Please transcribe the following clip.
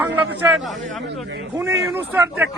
বাংলাদেশের খুনি ইউনূসের যে।